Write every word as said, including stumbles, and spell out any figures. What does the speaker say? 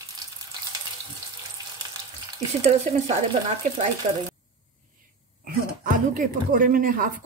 इसी तरह से मैं सारे बना के फ्राई कर रही हूँ। आलू के पकौड़े मैंने हाफ।